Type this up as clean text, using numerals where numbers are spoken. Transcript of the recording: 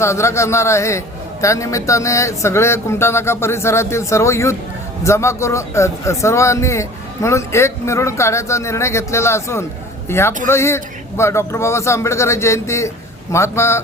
साजरा करणार आहे. त्यानिमित्ताने सगळे कुमठा नाका परिसरातील सर्व युथ जमा करून सर्वांनी मिळून एक मिरवणूक काढायचा निर्णय घेतलेला असून ह्यापुढेही डॉक्टर बाबासाहेब आंबेडकर जयंती, महात्मा.